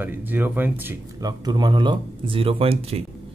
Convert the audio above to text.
0.3, log টুর মান হলো 0.3।